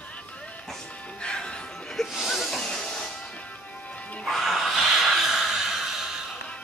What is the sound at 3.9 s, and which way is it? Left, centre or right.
Music, left.